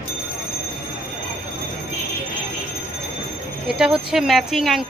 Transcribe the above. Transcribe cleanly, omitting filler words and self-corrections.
এটা হচ্ছে ম্যাচিং।